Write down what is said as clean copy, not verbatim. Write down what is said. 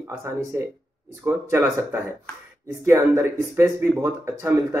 आसानी से इसको चला सकता है। इसके अंदर स्पेस भी बहुत अच्छा मिलता।